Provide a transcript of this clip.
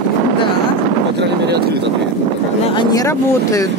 Да. По крайней мере, открыта дверь. Они работают.